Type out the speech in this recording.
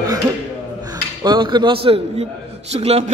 Oh, Uncle Nasser, you شكلان.